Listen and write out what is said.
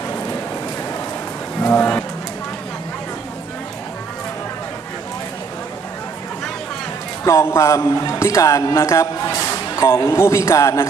รองความพิการนะครับ ของผู้พิการนะ